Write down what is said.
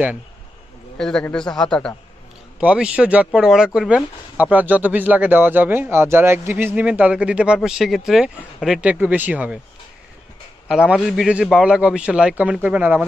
দেন এই যে দেখেন, এটা হচ্ছে হাতাটা। তো অবশ্যই ঝটপট অর্ডার করবেন, আপনার যত পিস লাগে দেওয়া যাবে। আর যারা এক দুই পিস নেবেন তাদেরকে দিতে পারবো, সেক্ষেত্রে রেটটা একটু বেশি হবে। আর আমাদের ভিডিও যদি ভালো লাগে অবশ্যই লাইক কমেন্ট করবেন। আর আমাদের